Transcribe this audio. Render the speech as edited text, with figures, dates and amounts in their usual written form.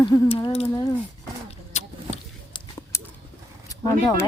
มาเลยมาเลย หอนท้อง.